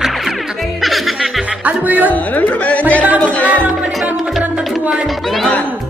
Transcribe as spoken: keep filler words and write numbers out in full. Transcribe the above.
Ano ba yun? Ano naman? Panibagong araw, panibagong katarantaduhan. Naman.